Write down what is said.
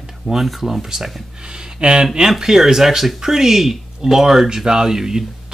1 coulomb per second. And ampere is actually pretty large value. You